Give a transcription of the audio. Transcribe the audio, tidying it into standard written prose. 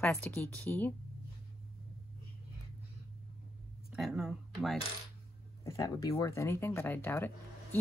Plasticky key. I don't know why, if that would be worth anything, but I doubt it.